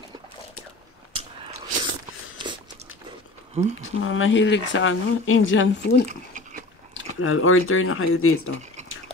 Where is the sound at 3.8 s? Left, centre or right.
Left.